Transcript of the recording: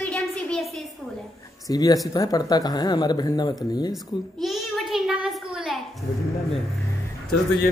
Medium CBSE school है। CBSE तो है, पढ़ता कहाँ है? हमारे बठिंडा में तो नहीं है स्कूल। यही बठिंडा में स्कूल है। बठिंडा में। चलो तो ये।